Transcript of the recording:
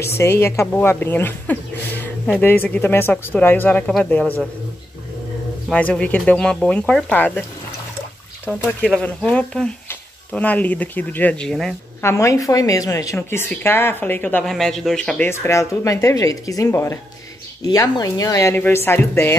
E acabou abrindo. Aí daí isso aqui também é só costurar e usar na cama delas, ó. Mas eu vi que ele deu uma boa encorpada. Então tô aqui lavando roupa. Tô na lida aqui do dia a dia, né? A mãe foi mesmo, gente. Não quis ficar. Falei que eu dava remédio de dor de cabeça pra ela tudo, mas não teve jeito, quis ir embora. E amanhã é aniversário dela.